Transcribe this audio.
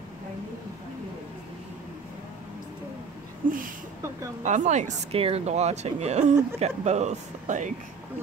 I'm like scared watching you get both. Like.